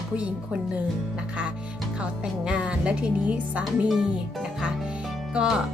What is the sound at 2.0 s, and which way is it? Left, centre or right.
Speech, centre.